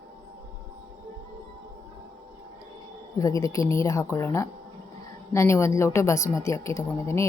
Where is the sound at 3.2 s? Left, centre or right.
Centre.